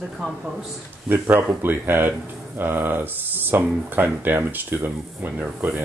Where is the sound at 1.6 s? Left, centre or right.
Right.